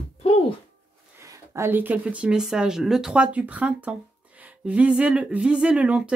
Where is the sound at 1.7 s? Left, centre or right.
Right.